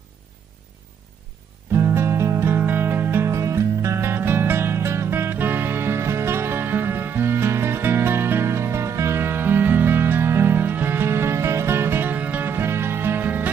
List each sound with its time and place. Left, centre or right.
2.0 s music: right